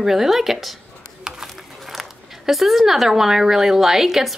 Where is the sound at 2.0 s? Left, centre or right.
Centre.